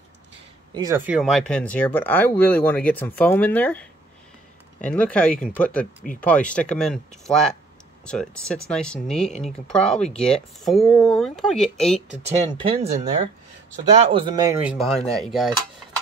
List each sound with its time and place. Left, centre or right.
0.7 s speech: centre
4.8 s speech: centre
12.3 s speech: right
13.9 s speech: right; by 15.5 s centre